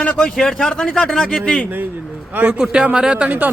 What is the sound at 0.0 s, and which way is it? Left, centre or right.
A man's voice, centre.